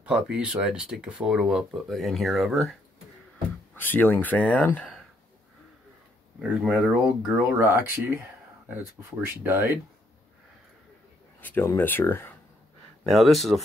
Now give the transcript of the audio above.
Puppy, so I had to stick a photo up in here of her. Ceiling fan. There's my other old girl, Roxy. That's before she died. Still miss her. Now this is a